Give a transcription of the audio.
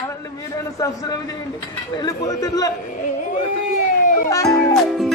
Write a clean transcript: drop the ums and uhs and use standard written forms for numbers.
మీరైనా సబ్స్క్రైబ్ చేయండి. వెళ్ళిపోతున్నా.